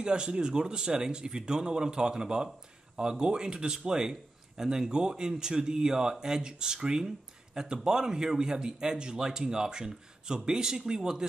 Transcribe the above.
You guys to do is go to the settings. If you don't know what I'm talking about, go into display and then go into the edge screen. At the bottom here, we have the edge lighting option. So basically what this